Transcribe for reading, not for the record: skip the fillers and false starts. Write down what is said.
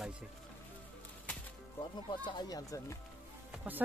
चाहिँ? गर्नुपर्छ, आइहाल्छ नि। कसरी?